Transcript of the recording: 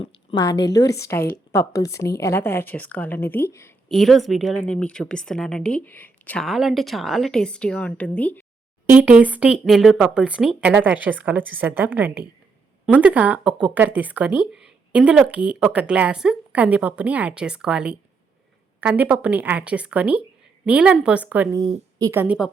మా నెల్లూరు స్టైల్ పప్పుల్స్ని ఎలా తయారు చేసుకోవాలనేది ఈరోజు వీడియోలో నేను మీకు చూపిస్తున్నానండి. చాలా అంటే చాలా టేస్టీగా ఉంటుంది. ఈ టేస్టీ నెల్లూరు పప్పుల్స్ని ఎలా తయారు చేసుకోవాలో చూసేద్దాం రండి. ముందుగా ఒక కుక్కర్ తీసుకొని ఇందులోకి ఒక గ్లాసు కందిపప్పుని యాడ్ చేసుకోవాలి. కందిపప్పుని యాడ్ చేసుకొని నీళ్ళని పోసుకొని ఈ కందిపప్పు.